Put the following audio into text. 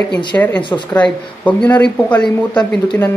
And share and subscribe. Huwag nyo na rin pong kalimutan pindutin ang